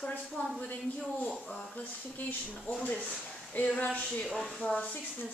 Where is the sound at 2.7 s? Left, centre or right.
Right.